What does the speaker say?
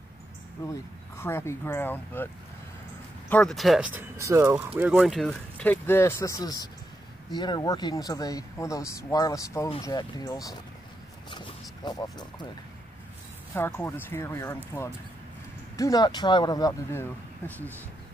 Really crappy ground, but part of the test. So we are going to take this. This is the inner workings of one of those wireless phone jack deals. Take this glove off real quick. Power cord is here. We are unplugged. Do not try what I'm about to do. This is